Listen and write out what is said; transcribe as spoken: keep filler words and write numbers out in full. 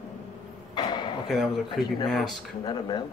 Okay, that was a creepy mask. Met a man.